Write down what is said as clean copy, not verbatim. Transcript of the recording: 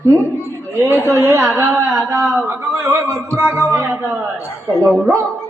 हं? ए तो ये आगाव आहे, आगाव. आगाव आहे, होय, भरपूर आगाव आहे. ये आगाव आहे. एवढं?